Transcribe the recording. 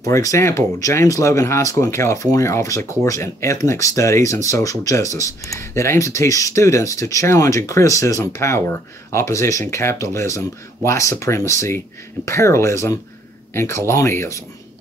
For example, James Logan High School in California offers a course in ethnic studies and social justice that aims to teach students to challenge and criticism power, opposition capitalism, white supremacy, imperialism, and colonialism.